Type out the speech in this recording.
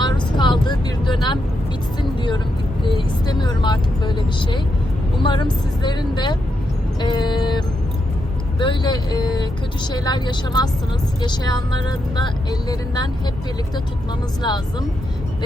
Maruz kaldığı bir dönem bitsin diyorum. İstemiyorum artık böyle bir şey. Umarım sizlerin de böyle kötü şeyler yaşamazsınız. Yaşayanların da ellerinden hep birlikte tutmamız lazım.